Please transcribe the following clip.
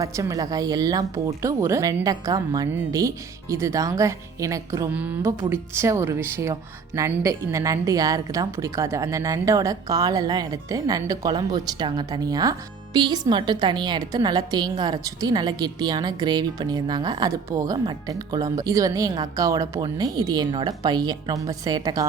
பச்சை மிளகாய் எல்லாம் போட்டு ஒரு வெண்டைக்காய் மண்டி. இதுதாங்க எனக்கு ரொம்ப பிடிச்ச ஒரு விஷயம். நண்டு. இந்த நண்டு யாருக்கு தான் பிடிக்காது. அந்த நண்டோட காலெல்லாம் எடுத்து நண்டு குழம்பு வச்சுட்டாங்க தனியாக. பீஸ் மட்டும் தனியாக எடுத்து நல்லா தேங்காய் அரைச்சி ஊற்றி நல்லா கெட்டியான கிரேவி பண்ணியிருந்தாங்க. அது போக மட்டன் குழம்பு. இது வந்து எங்கள் அக்காவோட பொண்ணு, இது என்னோட பையன். ரொம்ப சேட்டைக்கா.